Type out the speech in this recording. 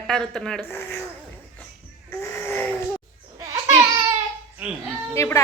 అరుతున్నాడు. ఇప్పుడు.